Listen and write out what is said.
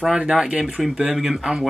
Friday night game between Birmingham and